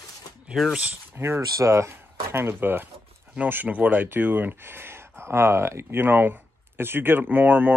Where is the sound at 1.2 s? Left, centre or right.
Right.